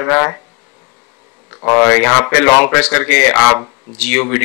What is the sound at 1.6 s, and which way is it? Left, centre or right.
Speech, left.